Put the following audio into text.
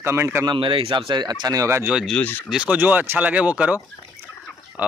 Comment करना मेरे हिसाब से अच्छा नहीं होगा। जिसको जो अच्छा लगे वो करो।